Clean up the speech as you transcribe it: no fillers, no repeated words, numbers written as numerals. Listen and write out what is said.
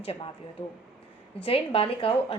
જમાવ્યું હતું. જૈન બાલિકાઓ.